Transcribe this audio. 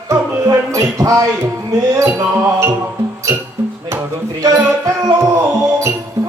ก็เหมือนไม่ใช่เนื้อหนอ ไม่โดนดนตรี เกิดเป็นลูก